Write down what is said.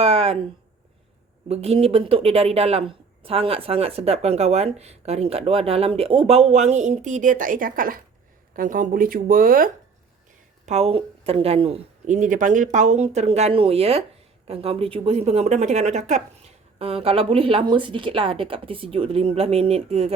Begini bentuk dia dari dalam. Sangat-sangat sedap kawan-kawan. Garing kat luar, dalam dia. Oh, bau wangi inti dia tak payah cakap lah. Kawan-kawan boleh cuba. Paung Terengganu. Ini dia panggil paung Terengganu ya. Kawan-kawan boleh cuba simpan dengan mudah macam Kak cakap. Kalau boleh lama sedikit lah dekat peti sejuk tu, 15 minit ke.